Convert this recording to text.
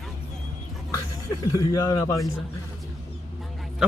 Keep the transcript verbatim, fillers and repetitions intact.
Le voy a dar una paliza.